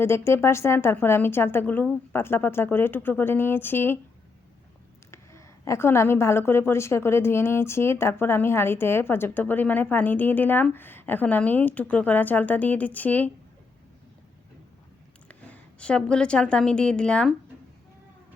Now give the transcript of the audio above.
তো দেখতেই পারছেন, তারপর আমি চালতাগুলো পাতলা পাতলা করে টুকরো করে নিয়েছি। এখন আমি ভালো করে পরিষ্কার করে ধুয়ে নিয়েছি। তারপর আমি হাঁড়িতে পর্যাপ্ত পরিমাণে পানি দিয়ে দিলাম। এখন আমি টুকরো করা চালতা দিয়ে দিচ্ছি। সবগুলো চালতা আমি দিয়ে দিলাম।